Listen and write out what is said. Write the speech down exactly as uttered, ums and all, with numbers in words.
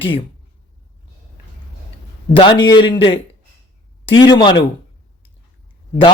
ദാനിയേലിന്റെ തീരുമാനവും.